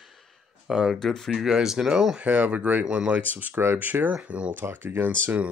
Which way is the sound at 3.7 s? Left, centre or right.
Right.